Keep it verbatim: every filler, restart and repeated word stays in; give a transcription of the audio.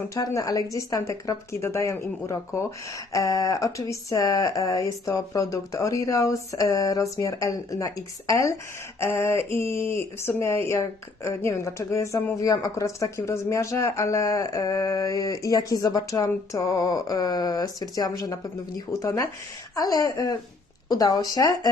Czarne, ale gdzieś tam te kropki dodają im uroku. E, oczywiście e, jest to produkt Ori Rose, e, rozmiar L na X L e, i w sumie jak, e, nie wiem, dlaczego je zamówiłam akurat w takim rozmiarze, ale e, jak je zobaczyłam, to e, stwierdziłam, że na pewno w nich utonę, ale e, udało się.